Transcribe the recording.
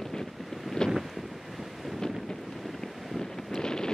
(no speech)